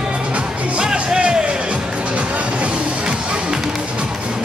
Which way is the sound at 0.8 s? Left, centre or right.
Right.